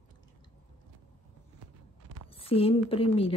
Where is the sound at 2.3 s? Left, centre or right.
Centre.